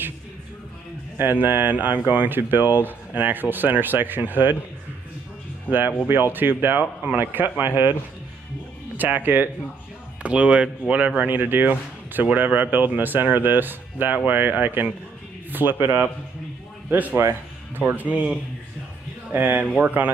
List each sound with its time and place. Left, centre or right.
1.1 s speech: right
5.7 s speech: right
8.9 s speech: right
10.2 s speech: right
11.2 s speech: right
16.9 s speech: right
19.3 s speech: right